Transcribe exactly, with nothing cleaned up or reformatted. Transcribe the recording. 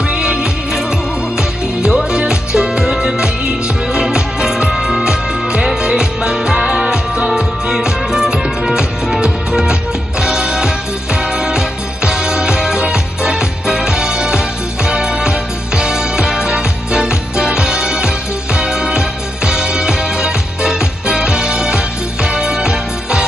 Real. You're just too good to be true. Can't take my eyes off of you.